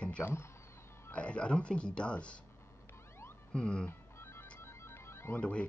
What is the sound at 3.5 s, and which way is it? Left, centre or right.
Speech, centre.